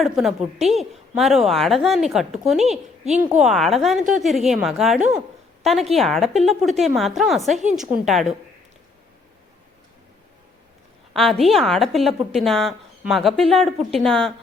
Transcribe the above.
కడుపున పుట్టి మరో ఆడదాన్ని కట్టుకొని ఇంకో ఆడదానితో తిరిగే మగాడు తనకి ఆడపిల్ల పుడితే మాత్రం అసహ్యించుకుంటాడు. అది ఆడపిల్ల పుట్టినా మగపిల్లాడు పుట్టినా.